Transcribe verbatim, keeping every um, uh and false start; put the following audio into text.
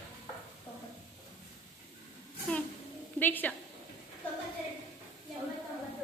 ಹ್ಞೂ, ದೀಕ್ಷಾ.